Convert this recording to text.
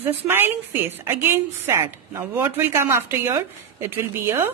A smiling face, again sad. Now what will come after here? It will be a